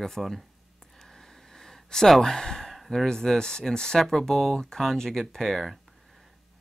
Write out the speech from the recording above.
Megaphone. So there's this inseparable conjugate pair.